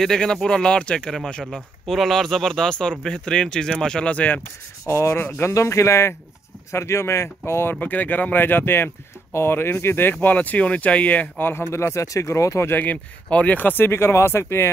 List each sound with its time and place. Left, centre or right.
0.0 s speech: centre
4.8 s speech: left
7.8 s speech: left
12.7 s speech: left